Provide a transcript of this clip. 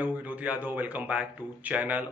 Vinod Yadav, welcome back to channel.